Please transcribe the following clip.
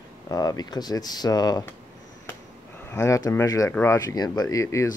Because it's, I'd have to measure that garage again, but it is